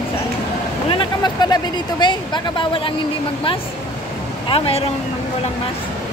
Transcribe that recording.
Saan? Mga nakamas pala be dito be. Baka bawal ang hindi magmas. Ah, mayroong walang mas.